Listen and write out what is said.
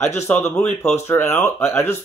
I just saw the movie poster and I just